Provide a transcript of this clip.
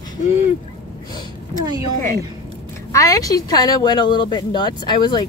Okay. I actually kind of went a little bit nuts. I was like